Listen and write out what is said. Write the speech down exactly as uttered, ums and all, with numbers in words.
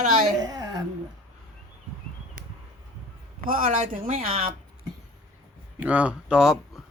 อะไร เพราะอะไรถึงไม่อาบ อ้าวตอบ